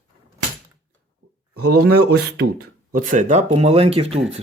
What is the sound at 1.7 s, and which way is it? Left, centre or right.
Speech, right.